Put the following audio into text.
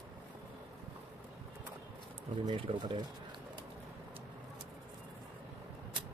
अभी main sticker उठाते हैं।